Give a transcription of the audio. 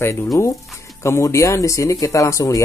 Dulu. Kemudian di sini kita langsung lihat.